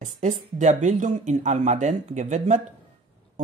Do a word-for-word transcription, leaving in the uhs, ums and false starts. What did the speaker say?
Es ist der Bildung in Almadén gewidmet.